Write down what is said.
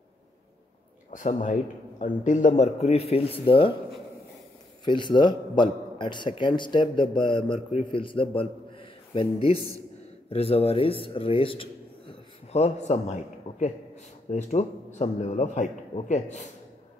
Some height until the mercury fills the bulb. At second step, the mercury fills the bulb when this reservoir is raised for some height, okay, raised to some level of height, okay.